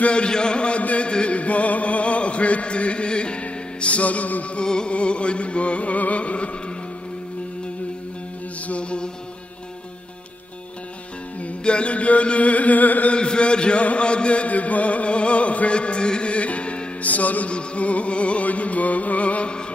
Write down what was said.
Feryat edip ah etti, sarılıp boynuma öptü zaman. Deli gönül feryat edip ah etti, sarılıp boynuma.